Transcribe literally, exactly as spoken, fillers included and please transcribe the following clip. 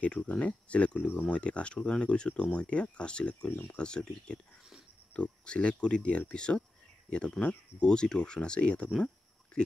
সেইটোৰ কাৰণে চিলেক্ট কৰি ল'ব। মই এতিয়া কাষ্টৰ কাৰণে কৰিছোঁ, তো মই এতিয়া কাষ্ট চিলেক্ট কৰি ল'ম, কাষ্ট চাৰ্টিফিকেট। তো চিলেক্ট কৰি দিয়াৰ পিছত ইয়াত আপোনাৰ গ' যিটো অপশ্যন আছে, ইয়াত আপোনাৰ।